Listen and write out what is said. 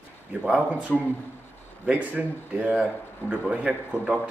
Wir brauchen zum Wechseln der Unterbrecherkontakte